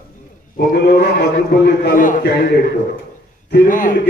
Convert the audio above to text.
Punganur Madanapalle taluk candidate. ತಿರುಗಿ.